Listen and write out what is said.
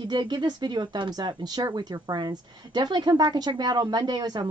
You did, give this video a thumbs up and share it with your friends. Definitely come back and check me out on Monday as I'm